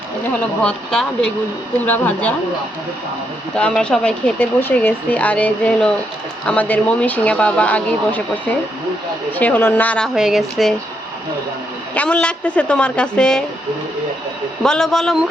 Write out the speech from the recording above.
এটা হলো ভর্তা, বেগুন কুমড়া ভাজা। তো আমরা সবাই খেতে বসে গেছি। আর এই যে হলো আমাদের মমি সিংহা বাবা আগেই বসে পড়ছে, সে হলো নাড়া হয়ে গেছে। কেমন লাগতেছে তোমার কাছে বলো, বলো।